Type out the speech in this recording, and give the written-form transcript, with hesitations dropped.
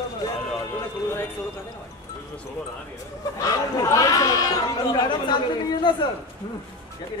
आ जाओ आ जाओ। एक सोलो कर देना भाई। अभी मैं सोलो रहा नहीं है। मैडम साथ में नहीं है ना सर।